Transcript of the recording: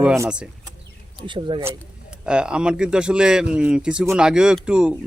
বাগান আছে। এইসব জায়গায়। আমার কিন্তু আসলে কিছুক্ষণ আগেও একটু